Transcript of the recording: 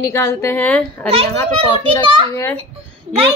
निकालते हैं। और यहाँ पे कॉफी रखी है। ये।